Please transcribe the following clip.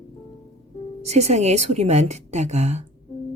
세상의 소리만 듣다가.